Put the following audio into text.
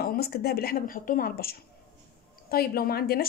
أو ماسك الدهب اللي إحنا بنحطهم على البشرة. طيب لو ما عندناش.